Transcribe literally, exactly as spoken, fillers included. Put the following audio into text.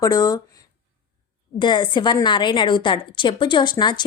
అప్పుడు the Sivannarayana అడుగుతాడు, చెప్పు జ్యోత్స్న.